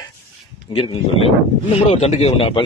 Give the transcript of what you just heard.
இங்கே இருக்கு நண்பர்களே. இன்னும் கூட ஒரு தண்டுக்கீரை.